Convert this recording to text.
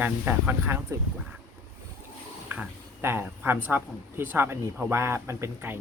กันแต่ค่อนข้างจืดกว่า ค่ะ แต่ความชอบของที่ชอบอันนี้เพราะว่ามันเป็นไก่